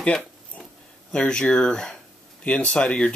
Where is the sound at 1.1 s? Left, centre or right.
Centre.